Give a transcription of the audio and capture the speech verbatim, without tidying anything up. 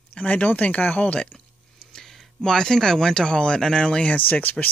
And I don't think I hauled it. Well, I think I went to haul it and I only had six percent.